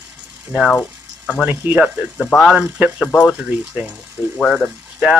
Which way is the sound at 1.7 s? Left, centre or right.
Centre.